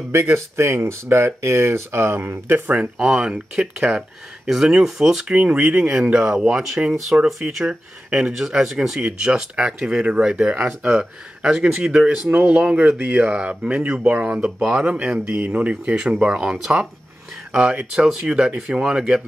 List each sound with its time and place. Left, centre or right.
0.1 s speech: right
3.1 s speech: centre
12.3 s speech: right
15.8 s speech: right